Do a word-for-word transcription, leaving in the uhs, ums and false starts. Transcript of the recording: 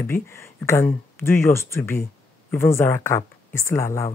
You can do yours to be even Zara cap. It's still allowed.